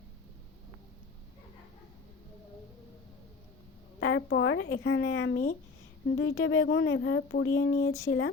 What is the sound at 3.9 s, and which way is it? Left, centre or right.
Speech, left.